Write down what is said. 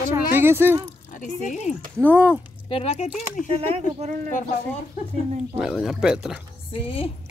Fíjese. Sí. No. ¿Verdad que tiene? Se la hago por un lado. Por favor. Sí, no importa. Ay, doña Petra. Sí.